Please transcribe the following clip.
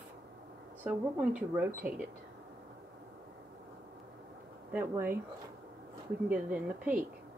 So we're going to rotate it. That way we can get it in the peak.